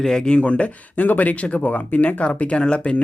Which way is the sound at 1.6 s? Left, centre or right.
Left.